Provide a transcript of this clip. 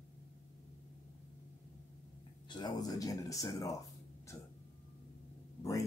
So that was the agenda, to set it off, to bring